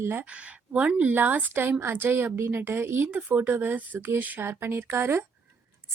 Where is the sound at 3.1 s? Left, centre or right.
Right.